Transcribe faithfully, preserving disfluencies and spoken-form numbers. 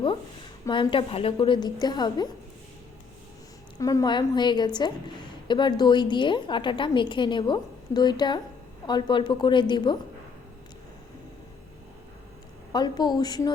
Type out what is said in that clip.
ময়ামটা ভালো করে দিতে হবে। আমার ময়াম হয়ে গেছে। এবার দই দিয়ে আটাটা মেখে নেব। দইটা অল্প অল্প করে দিব। অল্প উষ্ণ।